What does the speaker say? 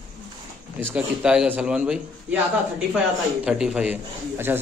इसका कितना आएगा सलमान भाई? ये आता 35 आता है। 35 है। अच्छा।